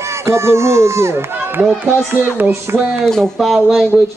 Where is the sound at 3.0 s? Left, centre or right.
Centre.